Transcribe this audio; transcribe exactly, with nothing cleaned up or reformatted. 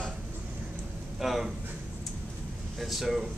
Um, and so.